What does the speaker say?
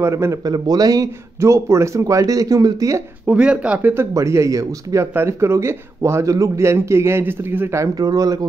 बारे में मैंने पहले बोला ही, जो प्रोडक्शन क्वालिटी देखने को मिलती है वो भी यार काफ़ी हद तक बढ़िया ही है, उसकी भी आप तारीफ करोगे। वहाँ जो लुक डिजाइन किए गए हैं, जिस तरीके से टाइम ट्रेवल वाला।